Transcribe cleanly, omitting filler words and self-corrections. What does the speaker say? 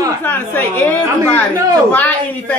Trying to say everybody to buy anything.